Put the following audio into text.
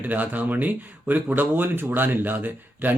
രാധാമണി ഒരു കുട പോലും ചൂടാനില്ലാതെ.